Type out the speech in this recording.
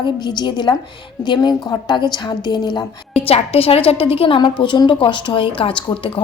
আগে ভিজিয়ে দিলাম, দিয়ে আমি ঘরটা আগে ঝাঁট দিয়ে নিলাম। এই 4টে 4:30-এর দিকে না আমার প্রচণ্ড কষ্ট হয় এই কাজ করতে।